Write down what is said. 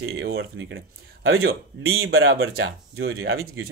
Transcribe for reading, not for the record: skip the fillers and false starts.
એવો અર્થ નીકળે. હવે જો ડી બરાબર 4, જો આવી જ ગયું છે.